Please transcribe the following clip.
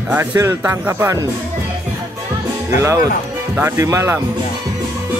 Hasil tangkapan di laut tadi malam.